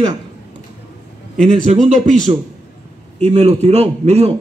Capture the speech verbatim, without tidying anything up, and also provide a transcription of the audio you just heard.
En el segundo piso, y me los tiró. Me dijo,